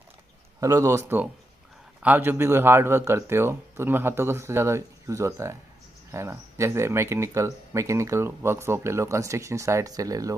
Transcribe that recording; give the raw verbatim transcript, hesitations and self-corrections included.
Hello दोस्तों, आप जब भी कोई हार्ड वर्क करते हो तो उनमें हाथों का सबसे ज़्यादा यूज़ होता है, है ना। जैसे mechanical mechanical workshop ले लो, कंस्ट्रक्शन साइट से ले लो।